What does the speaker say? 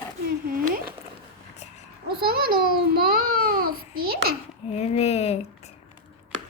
Hı hı. O zaman olmaz, değil mi? Evet.